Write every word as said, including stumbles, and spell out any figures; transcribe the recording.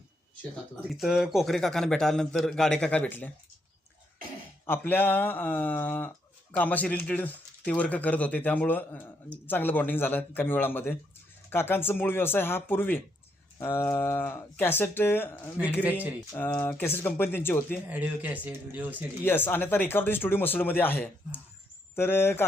शेतात. इथं कोकरे काकांना भेटायल्यानंतर गाडे काका भेटले. आपल्या अं, कामाशी रिलेटेड ते वर्क करत होते, त्यामुळं अं, चांगलं बॉन्डिंग झालं कमी वेळामध्ये. काकांचं मूळ व्यवसाय हा पूर्वी कॅसेट विक्री, कॅसेट कंपनी त्यांची होती. Audio cassette, video C D. Yes, आणि आता रेकॉर्डिंग स्टुडिओ मसुडमध्ये आहे. तर.